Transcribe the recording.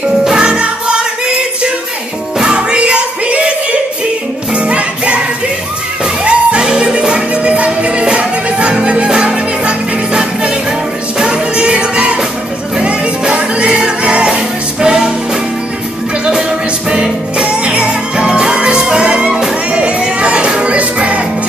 Find out what it means to me. R-E-S-P-E-C-T. Take care of me. Just a little bit. Just a little bit. Respect. Just a little respect. Yeah. Just a little respect. Just a little respect.